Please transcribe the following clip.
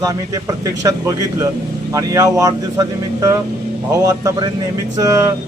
आम्ही ते प्रत्यक्षात बघितलं आणि या वाढदिवसानिमित्त भाऊ आत्तापर्यंत नेहमीच.